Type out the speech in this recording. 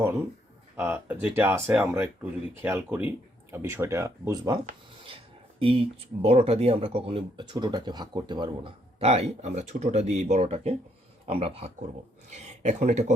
এখন যেটা আছে, আমরা একটু যদি খেয়াল করি, বিষয়টা বুঝবা। এই বড়টা দিয়ে আমরা কখনো ছোটোটাকে ভাগ করতে পারবো না, তাই আমরা ছোটোটা দিয়ে এই বড়টাকে আমরা ভাগ করব। এখন এটা।